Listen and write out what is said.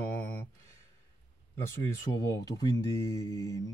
Il suo voto, quindi.